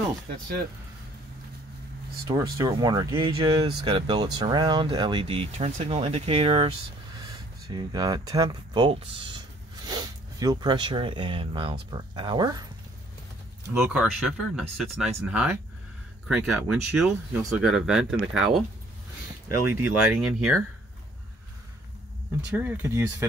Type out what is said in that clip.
That's it. Stewart Warner gauges, got a billet surround, LED turn signal indicators. So you got temp, volts, fuel pressure, and miles per hour. Lokar shifter, sits nice and high. Crank out windshield. You also got a vent in the cowl. LED lighting in here. Interior could use fit.